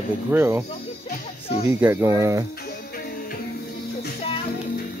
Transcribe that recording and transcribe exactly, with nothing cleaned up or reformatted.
The grill. See what he got going on.